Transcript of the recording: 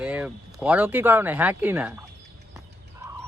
করো কি করো না, হ্যাঁ কি না?